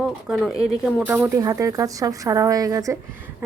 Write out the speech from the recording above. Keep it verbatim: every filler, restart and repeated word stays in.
কেন এদিকে মোটামুটি হাতের কাজ সব সারা হয়ে গেছে।